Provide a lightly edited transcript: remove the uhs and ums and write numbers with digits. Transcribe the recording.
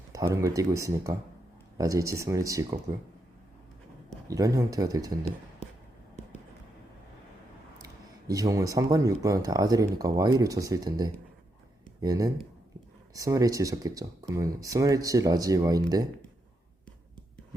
다른 걸 띠고 있으니까 large H small h일 거고요. 이런 형태가 될 텐데 이 경우 3번, 6번한테 아들이니까 Y를 줬을 텐데 얘는 small h를 줬겠죠. 그러면 small h large y인데.